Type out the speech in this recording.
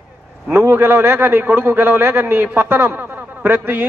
నువ్వు గెలవలేక, నీ కొడుకు గెలవలేక, నీ పతనం ప్రతి.